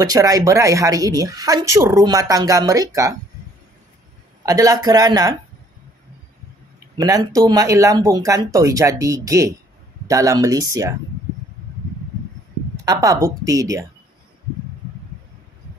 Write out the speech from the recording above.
Bercerai-berai hari ini, hancur rumah tangga mereka adalah kerana menantu Mail Lambung kantoi jadi gay dalam Malaysia. Apa bukti dia?